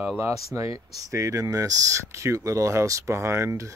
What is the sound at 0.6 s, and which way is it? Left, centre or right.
Speech, right.